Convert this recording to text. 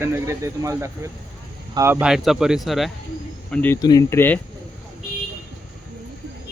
वगैरे ते तुम्हाला दाखवेल. हा बाहेरचा परिसर आहे, म्हणजे इथून एंट्री आहे.